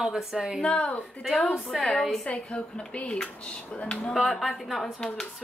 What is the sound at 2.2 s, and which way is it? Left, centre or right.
A woman's voice, left.